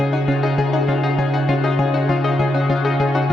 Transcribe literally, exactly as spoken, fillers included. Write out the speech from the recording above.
(no speech)